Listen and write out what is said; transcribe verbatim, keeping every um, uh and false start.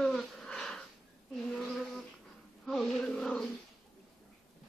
Alırım.